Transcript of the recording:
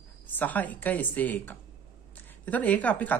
සහ එක essay එකක්. එතකොට ඒක අපි.